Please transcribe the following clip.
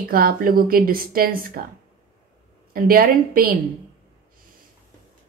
का, आप लोगों के डिस्टेंस का, and they are in pain.